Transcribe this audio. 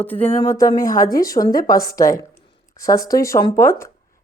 প্রতিদিনের মতো আমি হাজির সন্ধে 5টায়। স্বাস্থ্যই সম্পদ।